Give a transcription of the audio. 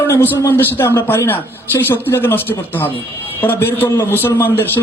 মুসলমানদের সাথে আমরা পারি না, সেই শক্তিটাকে নষ্ট করতে হবে। ওরা বের করলো মুসলমানদের সেই।